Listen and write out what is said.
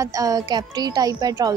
Capri type है।